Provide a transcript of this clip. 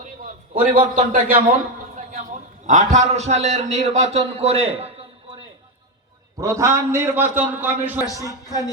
পরিবর্তনটা কেমন? 18 সালের নির্বাচন করে প্রধান নির্বাচন কমিশন শিক্ষা।